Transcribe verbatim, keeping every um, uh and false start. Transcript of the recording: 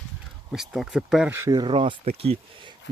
Ось так. Це перший раз такі.